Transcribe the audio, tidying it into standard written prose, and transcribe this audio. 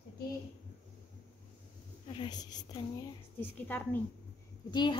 Jadi resistennya di sekitar nih. Jadi.